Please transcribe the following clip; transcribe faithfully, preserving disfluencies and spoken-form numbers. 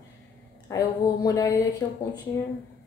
Aí eu vou molhar ele aqui a pontinha.